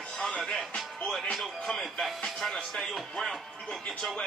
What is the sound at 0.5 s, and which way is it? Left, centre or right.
Speech, centre.